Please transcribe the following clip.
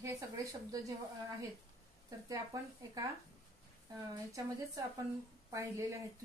हे सगळे शब्द जे आहेत तर ते आपण एका याच्यामध्येच आपण पाहिलेले आहेत.